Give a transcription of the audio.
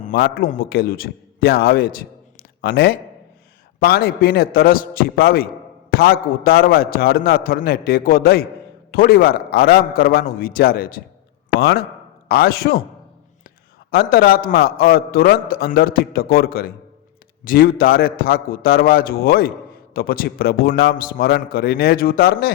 માટલું મૂકેલું છે ત્યાં આવે છે અને પાણી પીને તરસ છીપાવી થાક ઉતારવા ઝાડના થડને ટેકો દઈ થોડીવાર આરામ કરવાનું વિચારે છે. પણ આ શું? અંતરાત્મા તુરંત અંદરથી ટકોર કરી, જીવ, તારે થાક ઉતારવા જ હોય તો પછી પ્રભુ નામ સ્મરણ કરીને જ ઉતારને.